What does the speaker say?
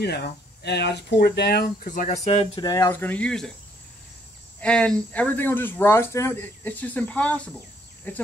You know, and I just pulled it down because, like I said, today I was going to use it. And everything will just rust, and it's just impossible. It's